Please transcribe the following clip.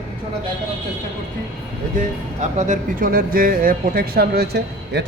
পিছনে দেখানোর চেষ্টা করছি, এই যে আপনাদের পিছনের যে প্রোটেকশন রয়েছে এটা।